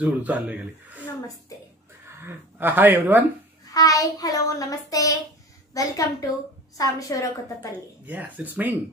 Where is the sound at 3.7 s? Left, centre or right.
Left.